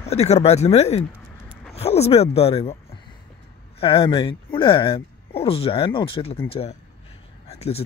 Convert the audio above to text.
هذيك 4 الملايين خلص بها الضريبة عامين ولا عام ورجعها لنا وتشيط لك انت 3.